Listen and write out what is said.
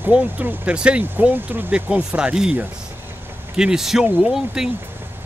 Terceiro encontro de confrarias, que iniciou ontem.